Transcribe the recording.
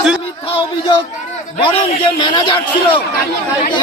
মিথ্যা অভিযোগ, বরং যে ম্যানেজার ছিল।